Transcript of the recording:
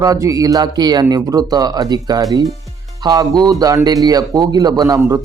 ಸರಬರಾಜು ಇಲಾಖೆಯ ನಿವೃತ್ತ ಅಧಿಕಾರಿ ಹಾಗೂ ದಾಂಡೇಲಿಯ ಕೋಗಿಲಬನ.